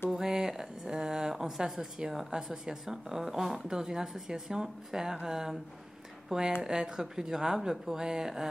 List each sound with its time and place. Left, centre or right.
0.1 s speech: centre